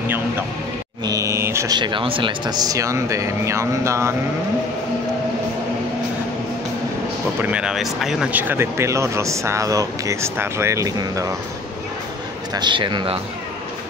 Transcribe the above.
Myeongdong. Y ya llegamos en la estación de Myeongdong. Por primera vez. Hay una chica de pelo rosado que está re lindo. Está yendo.